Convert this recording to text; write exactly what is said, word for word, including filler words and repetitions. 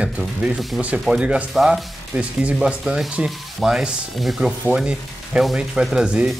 Veja o que você pode gastar, pesquise bastante, mas o microfone realmente vai trazer.